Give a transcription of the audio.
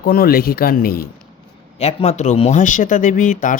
কোনো লেখিকার নেই। একমাত্র মহাশ্বেতা দেবী তার।